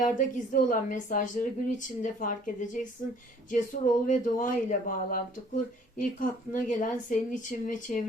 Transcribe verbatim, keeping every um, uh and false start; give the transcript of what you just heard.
Gizli olan mesajları gün içinde fark edeceksin. Cesur ol ve doğa ile bağlantı kur. İlk aklına gelen senin için ve çevre.